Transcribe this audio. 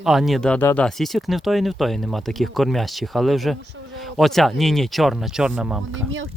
А, ні, да, сісьок не в тої, не в тої нема таких кормящих, але вже. Тому що вже Оця, ні, чорна, чорна мамка. Вони мелкі.